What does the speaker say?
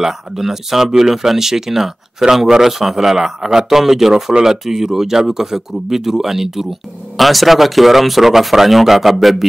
La a donna sanga 78nan Ferencvaros fanfɛla la. A ka tɔn bɛ jɔyɔrɔ fɔlɔ la toujours o jaabi kɔfɛ kuru 55. An sera ka kibaruya min sɔrɔ ka fara ɲɔgɔn kan ka bɛn bi.